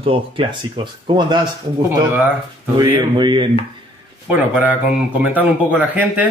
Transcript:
Todos clásicos. ¿Cómo andás? Un gusto. ¿Cómo le va? ¿Todo bien? Muy bien, muy bien. Bueno, para comentarle un poco a la gente,